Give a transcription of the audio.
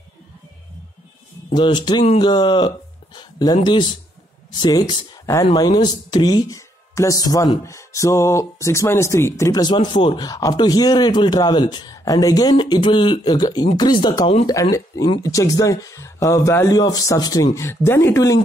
The string length is 6 and minus 3 plus 1. So 6 minus 3, 3 plus 1, 4. Up to here it will travel, and again it will increase the count and checks the value of substring. Then it will